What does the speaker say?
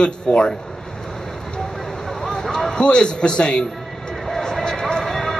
For. Who is Hussein?